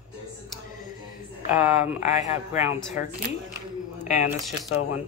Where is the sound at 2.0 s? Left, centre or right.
Left.